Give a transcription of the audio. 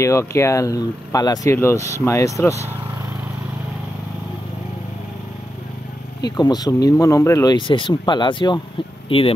Llego aquí al Palacio de los Maestros y como su mismo nombre lo dice, es un palacio y de